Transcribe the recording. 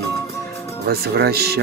Возвращай.